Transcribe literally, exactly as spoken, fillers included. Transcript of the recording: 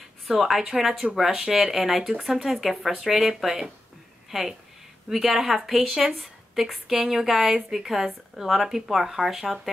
So I try not to rush it, and I do sometimes get frustrated, but hey, we gotta have patience, thick skin, you guys, because a lot of people are harsh out there.